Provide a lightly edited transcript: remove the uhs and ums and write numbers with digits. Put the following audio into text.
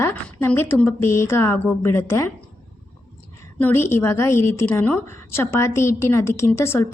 ನಮಗೆ ತುಂಬ ಬೇಗ ಆಗೋಗ್ಬಿಡುತ್ತೆ. ನೋಡಿ, ಇವಾಗ ಈ ರೀತಿ ನಾನು ಚಪಾತಿ ಹಿಟ್ಟಿನ ಅದಕ್ಕಿಂತ ಸ್ವಲ್ಪ.